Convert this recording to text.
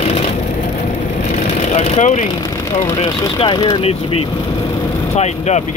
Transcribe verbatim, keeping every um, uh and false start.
a coating over this. This guy here needs to be tightened up. You